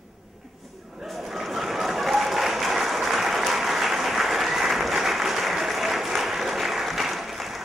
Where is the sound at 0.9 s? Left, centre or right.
Centre.